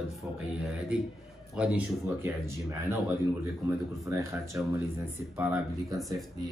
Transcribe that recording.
الفوقية هادي، وغادي نشوفوها كي عاد تجي معنا، وغادي نوريكم هذوك الفريخات تا هما les inséparables اللي كنصيفط.